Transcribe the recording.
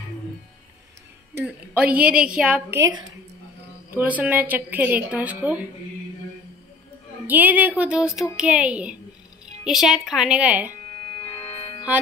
और ये देखिए आप केक, थोड़ा सा मैं चख के देखता हूँ इसको। ये देखो दोस्तों क्या है ये शायद खाने का है। हाँ।